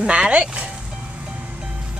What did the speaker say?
Automatic.